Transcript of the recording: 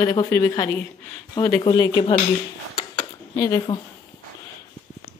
देखो फिर भी खा रही है, वो देखो लेके भाग गई, ये देखो।